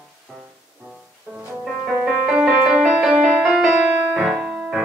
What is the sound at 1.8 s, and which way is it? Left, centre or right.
Music, centre.